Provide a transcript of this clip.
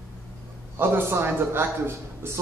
Other signs of active